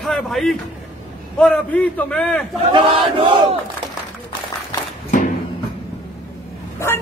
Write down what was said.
है भाई, और अभी तो मैं जवान हूँ।